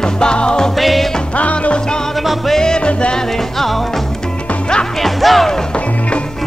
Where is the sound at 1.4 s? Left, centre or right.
Left.